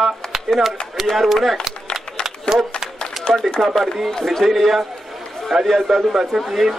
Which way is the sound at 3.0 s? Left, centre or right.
Left.